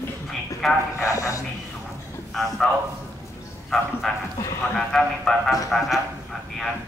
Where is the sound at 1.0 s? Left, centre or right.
Left.